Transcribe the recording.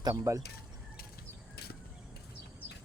Tambal.